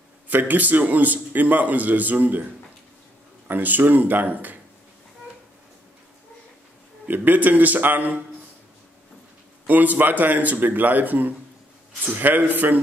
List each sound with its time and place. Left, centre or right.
0.3 s a man's voice: right
3.4 s a man's voice: right
7.1 s a man's voice: right
9.7 s a man's voice: right